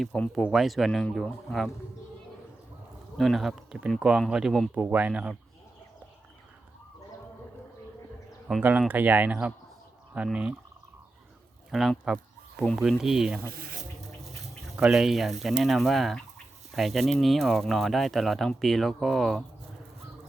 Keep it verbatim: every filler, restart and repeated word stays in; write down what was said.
ผมปลูกไว้ส่วนหนึ่งอยู่นะครับ นู่นนะครับ จะเป็นกองเขาที่ผมปลูกไว้นะครับ ผมกำลังขยายนะครับ ตอนนี้ กำลังปรับปรุงพื้นที่นะครับ ก็เลยอยากจะแนะนำว่า ไผ่ชนิดนี้ออกหน่อได้ตลอดทั้งปีแล้วก็